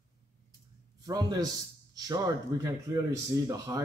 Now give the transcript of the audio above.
From this chart, we can clearly see the high